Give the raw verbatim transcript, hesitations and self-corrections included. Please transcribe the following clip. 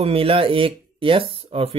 मिला एक यस और फिर।